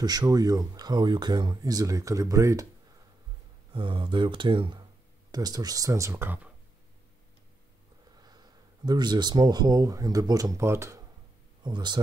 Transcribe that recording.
To show you how you can easily calibrate the octane tester's sensor cap. There is a small hole in the bottom part of the